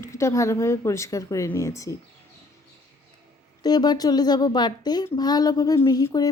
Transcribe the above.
শুটকিটা ভালোভাবে পরিষ্কার করে নিয়েছি। তো এবার চলে যাব বাটতে। ভালোভাবে মিহি করে।